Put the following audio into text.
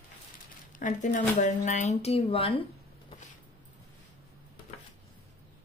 அடுத்து நம்பர் 91.